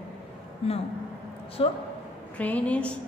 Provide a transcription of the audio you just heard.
No. So train is